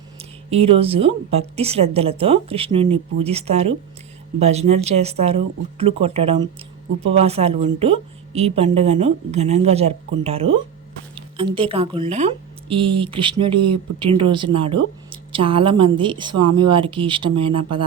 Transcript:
ఈరోజు భక్తి శ్రద్ధలతో కృష్ణుడిని పూజిస్తారు, భజనలు చేస్తారు, ఉట్లు కొట్టడం, ఉపవాసాలు ఉంటూ ఈ పండుగను ఘనంగా జరుపుకుంటారు. అంతేకాకుండా ఈ కృష్ణుడి పుట్టినరోజు నాడు చాలామంది స్వామివారికి ఇష్టమైన